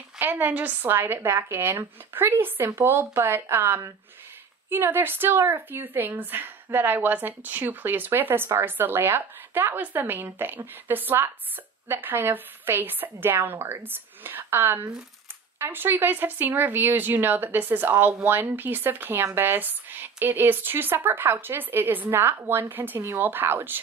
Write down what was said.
And then just slide it back in. Pretty simple, but you know, there still are a few things that I wasn't too pleased with as far as the layout. That was the main thing. The slots that kind of face downwards. I'm sure you guys have seen reviews. You know that this is all one piece of canvas. It is two separate pouches. It is not one continual pouch.